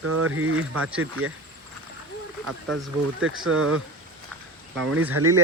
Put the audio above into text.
तर ही भातशेती आहे. आत्ताच बहुतेक लावणी झालेली.